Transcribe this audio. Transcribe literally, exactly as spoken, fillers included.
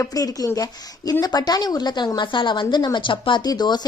எப்படி இருக்கீங்க? இந்த பட்டாணி உருளைக்கிழங்கு மசாலா வந்து நம்ம சப்பாத்தி, தோசை.